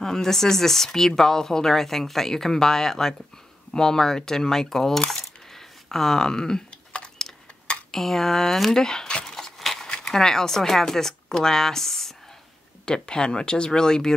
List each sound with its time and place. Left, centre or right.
0.0 s speech: centre
5.1 s coin: centre
6.7 s a sound: left
7.9 s speech: centre
9.2 s a sound: centre
9.8 s speech: centre
12.8 s speech: left